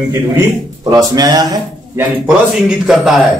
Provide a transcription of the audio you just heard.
की दूरी प्लस में आया है, यानी प्लस इंगित करता है।